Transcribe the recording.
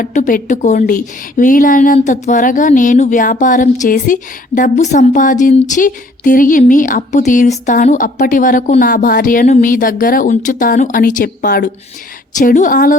పెట్టుకోండి. వీలైనంత త్వరగా నేను వ్యాపారం చేసి డబ్బు సంపాదించి తిరిగి మీ అప్పు తీరుస్తాను. అప్పటి వరకు నా భార్యను మీ దగ్గర ఉంచుతాను అని చెప్పాడు. చెడు.